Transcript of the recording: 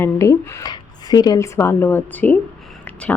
అండి. సీరియల్స్ వాళ్ళు వచ్చి.